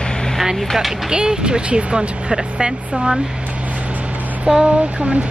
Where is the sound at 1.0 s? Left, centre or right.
Right.